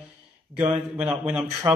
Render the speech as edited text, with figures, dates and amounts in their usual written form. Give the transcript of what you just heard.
When I'm troubled.